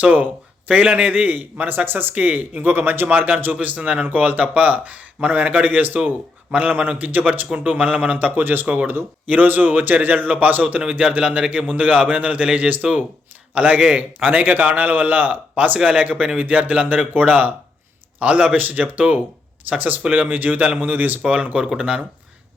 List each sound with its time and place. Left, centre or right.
0.0 s speech: right
8.6 s a man's voice: right
8.9 s a man's voice: right
21.2 s a man's voice: right